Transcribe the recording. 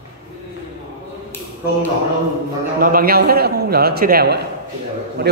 Không nhỏ đâu, bằng nhau. Mà bằng nhau hết đấy, không nhỏ, chia đều ấy.